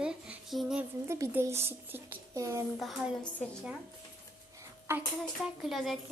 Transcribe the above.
Yeni evimde bir değişiklik daha göstereceğim. Arkadaşlar, klozetli.